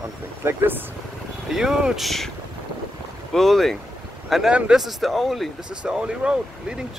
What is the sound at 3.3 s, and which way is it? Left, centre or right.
Speech, centre.